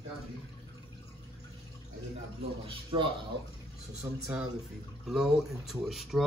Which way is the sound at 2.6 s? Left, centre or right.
Centre.